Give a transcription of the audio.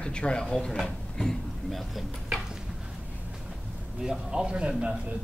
To try an alternate method. The alternate method.